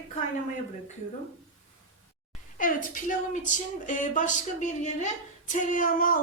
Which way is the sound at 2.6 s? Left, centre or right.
Left.